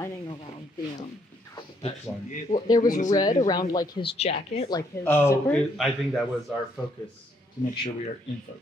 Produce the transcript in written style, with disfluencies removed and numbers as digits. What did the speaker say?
Lining around the Which one? Well, there was red around like his jacket, like his zipper. I think that was our focus to make sure we are in focus.